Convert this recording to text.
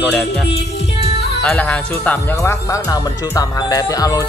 Đồ đẹp nha. Đây là hàng sưu tầm nha các bác. Bác nào mình sưu tầm hàng đẹp thì alo.